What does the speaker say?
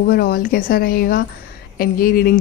Overall कैसा रहेगा and ये रीडिंग।